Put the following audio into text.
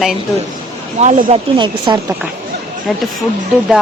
ಎಂತು ಮಾಲ್ ಬತ್ತಿನ ಸಾರ್ಥಕ. Net food.